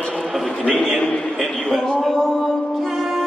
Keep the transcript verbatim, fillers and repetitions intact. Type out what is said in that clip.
Of the Canadian and U S.